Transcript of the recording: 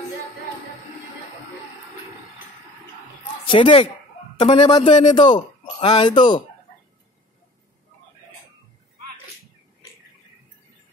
Sidik, temannya bantuin itu. Ah, itu.